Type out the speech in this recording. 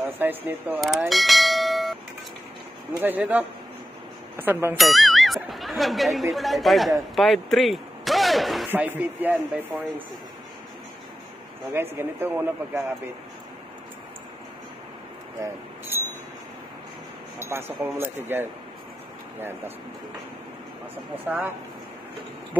Ang size nito ay... Ano size nito? Asan ba ang size? 5 feet. 5 5 3. 5 feet yan by 4 inches. So guys, ganito ang unang pagkakabit. Yan. Papasok ko muna siya dyan. Yan. Tapos, pasok mo sa